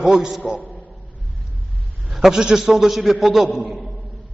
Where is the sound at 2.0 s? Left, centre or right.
Centre.